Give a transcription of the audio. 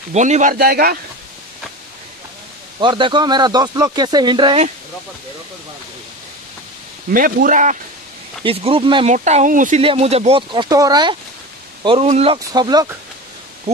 बोनी बार जाएगा। और देखो मेरा दोस्त लोग कैसे हिंड रहे हैं। मैं पूरा इस ग्रुप में मोटा हूँ, इसीलिए मुझे बहुत कष्ट हो रहा है। और उन लोग सब लोग।